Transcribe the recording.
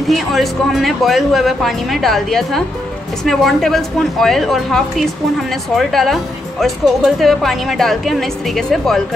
थी और इसको हमने बॉयल हुए हुए पानी में डाल दिया था। इसमें 1 टेबलस्पून ऑयल और हाफ टी स्पून हमने सॉल्ट डाला और इसको उबलते हुए पानी में डाल के हमने इस तरीके से बॉयल कर।